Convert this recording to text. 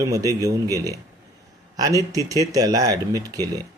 मध्ये घेऊन गेले आणि तिथे त्याला ॲडमिट केले.